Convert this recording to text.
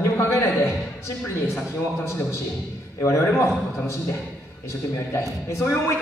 何も考えないでシンプルに作品を楽しんでほしい。我々も楽しんで一生懸命やりたい、そういう思い。